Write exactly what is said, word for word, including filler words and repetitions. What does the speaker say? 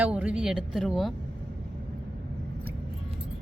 உருவி எடுத்துருவோம்.